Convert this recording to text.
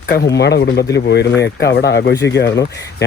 ഒക്കെ ഉമ്മയുടെ കുടുംബത്തിൽ പോയിരുന്നു, ഒക്കെ അവിടെ ആഘോഷിക്കുകയായിരുന്നു.